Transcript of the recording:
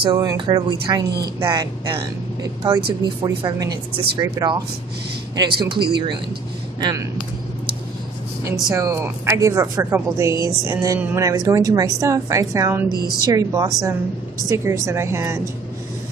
So incredibly tiny that it probably took me 45 minutes to scrape it off, and it was completely ruined. And so I gave up for a couple days, and then when I was going through my stuff, I found these cherry blossom stickers that I had.